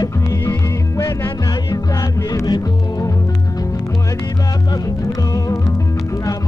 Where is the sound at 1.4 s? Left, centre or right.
Left.